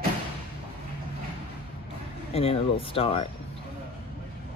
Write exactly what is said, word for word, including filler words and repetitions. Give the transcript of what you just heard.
And then it'll start.